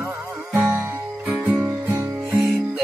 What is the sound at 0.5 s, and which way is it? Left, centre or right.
Music, right.